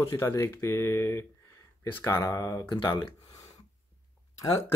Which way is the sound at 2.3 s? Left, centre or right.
Left.